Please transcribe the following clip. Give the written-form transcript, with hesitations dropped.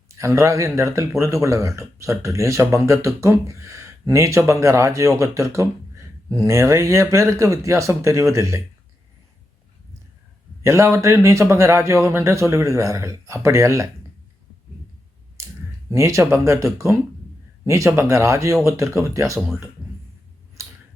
நன்றாக இந்த இடத்தில் புரிந்து கொள்ள வேண்டும். சற்று நீச்சபங்கத்துக்கும் நீச்சபங்க ராஜயோகத்திற்கும் நிறைய பேருக்கு வித்தியாசம் தெரிவதில்லை. எல்லாவற்றையும் நீச்சபங்க ராஜயோகம் என்றே சொல்லிவிடுகிறார்கள். அப்படி அல்ல. நீச்சபங்கத்துக்கும் நீச்சபங்க ராஜயோகத்திற்கும் வித்தியாசம் உண்டு.